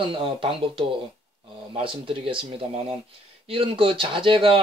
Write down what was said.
방법도 말씀드리겠습니다만은 이런 그 자재가.